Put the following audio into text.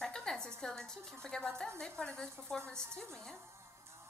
Backup dancers killed it too. Can't forget about them. They part of this performance too, man.